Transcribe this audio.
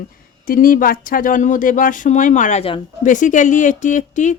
তিনি বাচ্চা জন্ম দেবার সময় মারা যান। বেসিক্যালি এটি একটি